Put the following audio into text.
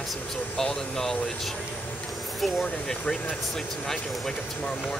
And absorb all the knowledge. 4, gonna get a great night's sleep tonight, gonna wake up tomorrow morning.